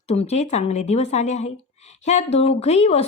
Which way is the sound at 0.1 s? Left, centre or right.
Left.